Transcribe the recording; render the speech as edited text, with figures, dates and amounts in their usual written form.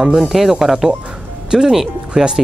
分程度からと徐々に増やして。